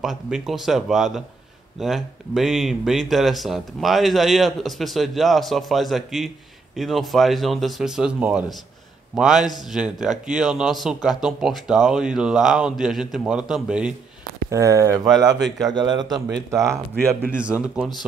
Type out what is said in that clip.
Parte bem conservada, né? Bem, bem interessante. Mas aí as pessoas dizem, ah, só faz aqui e não faz onde as pessoas moram. Mas, gente, aqui é o nosso cartão postal e lá onde a gente mora também. Vai lá ver que a galera também tá viabilizando condições.